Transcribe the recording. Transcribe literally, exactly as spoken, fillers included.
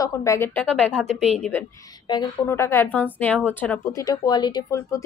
তখন ব্যাগের টাকা ব্যাগ হাতে পেয়ে দিবেন। ব্যাগের কোনো টাকা অ্যাডভান্স নেওয়া হচ্ছে না। প্রতিটা কোয়ালিটি ফুল, প্রতি।